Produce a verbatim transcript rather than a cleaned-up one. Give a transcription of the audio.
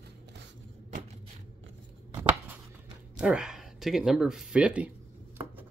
All right, ticket number fifty.